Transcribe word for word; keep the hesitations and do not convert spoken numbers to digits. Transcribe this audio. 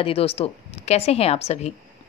दोस्तों, कैसे हैं आप सभी।